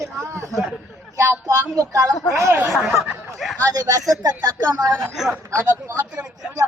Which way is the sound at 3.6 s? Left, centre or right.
Right.